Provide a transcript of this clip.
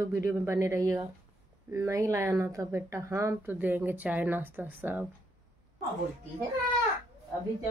Video में बने रहिएगा। नहीं लाया ना तो बेटा हम तो देंगे चाय नाश्ता सब। बोलती है अभी।